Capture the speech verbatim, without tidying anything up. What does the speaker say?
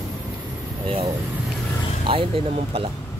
Ayun. Ay, hindi naman pala.